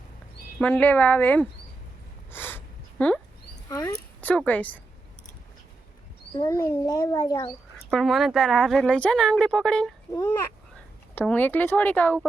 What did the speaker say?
મને લેવા આવે એમ? હમ. હા. શું કહીશ? મમ્મીને લેવા જાવ. પણ મને તારા હારે લઈ જા ને આંગળી પકડીને. ના. તો હું એકલી થોડીક આવું.